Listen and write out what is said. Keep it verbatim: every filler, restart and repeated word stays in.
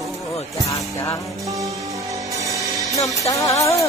จากใจ น้ำตา